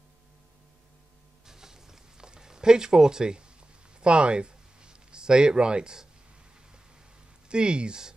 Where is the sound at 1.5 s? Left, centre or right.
Centre.